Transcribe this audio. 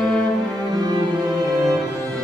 (no speech)